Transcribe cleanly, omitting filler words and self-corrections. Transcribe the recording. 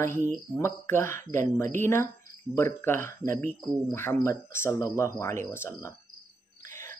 Makkah dan Madinah berkah Nabiku Muhammad sallallahu alaihi wasallam.